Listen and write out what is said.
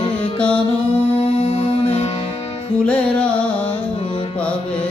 কাননে ফুলেরাও পাবে।